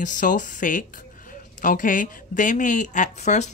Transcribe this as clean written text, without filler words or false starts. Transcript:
So fake, okay? They may at first